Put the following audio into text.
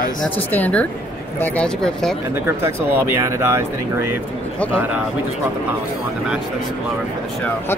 That's a standard. That guy's a Griptex. And the Griptex will all be anodized and engraved. Okay. But we just brought the polished one to match this blower for the show. How